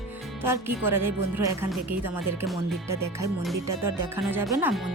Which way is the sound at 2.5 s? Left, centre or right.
Centre.